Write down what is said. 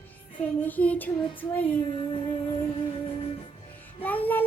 Seni hiç unutmayız. La la.